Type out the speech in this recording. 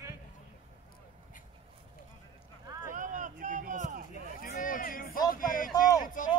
Ciru, cofnij, Ciru, cofnij.